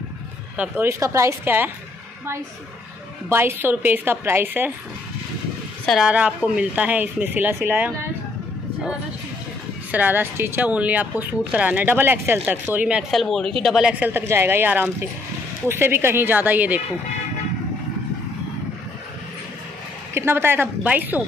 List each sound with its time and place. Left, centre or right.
0.7 s a woman's voice: right
3.3 s a woman's voice: right
6.0 s speech: centre
9.8 s speech: right
10.7 s speech: right
13.1 s speech: centre
13.9 s speech: right
14.2 s a woman's voice: right
20.2 s a woman's voice: right